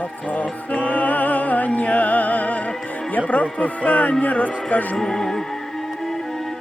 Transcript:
Кохання, я про кохання розкажу.